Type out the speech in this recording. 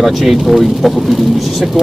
A 100 in poco più di 11 secondi.